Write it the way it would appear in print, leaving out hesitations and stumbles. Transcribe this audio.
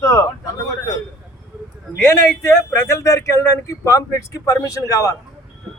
నేనైతే ప్రజల దగ్గరికి వెళ్ళడానికి పాంప్లెట్స్కి పర్మిషన్ కావాలి.